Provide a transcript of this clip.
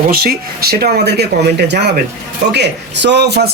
অবশ্যই সেটাও আমাদেরকে কমেন্টে জানাবেন। ওকে, সো ফার্স্ট।